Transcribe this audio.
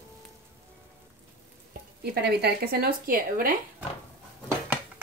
Y para evitar que se nos quiebre,